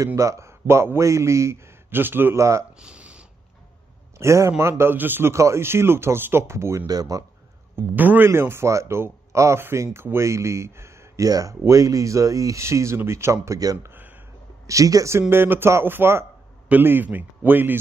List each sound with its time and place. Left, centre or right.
0.0 s speech: right
2.3 s speech: right
2.8 s a sound: centre
4.2 s speech: right
6.9 s speech: right
7.7 s a man's voice: right
11.2 s speech: right
13.8 s a sound: right
14.7 s speech: right
15.1 s a man's voice: right